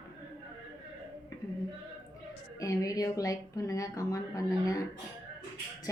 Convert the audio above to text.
என் வீடியோவுக்கு லைக் பண்ணுங்கள், கமெண்ட் பண்ணுங்கள்.